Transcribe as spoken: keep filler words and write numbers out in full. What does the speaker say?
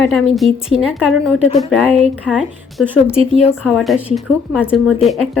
আমি দিচ্ছি না, কারণ ওটা তো প্রায় খায়। তো সবজি দিয়েও খাওয়াটা শিখুক, মাঝে মধ্যে একটা।